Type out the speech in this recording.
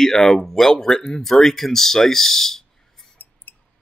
Well written, very concise.